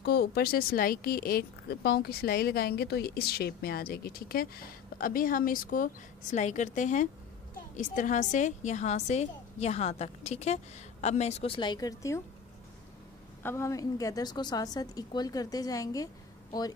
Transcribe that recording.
को ऊपर से सिलाई की एक पाँव की सिलाई लगाएंगे तो ये इस शेप में आ जाएगी, ठीक है। तो अभी हम इसको सिलाई करते हैं इस तरह से, यहाँ से यहाँ तक, ठीक है। अब मैं इसको सिलाई करती हूँ। अब हम इन गैदर्स को साथ साथ इक्वल करते जाएंगे और।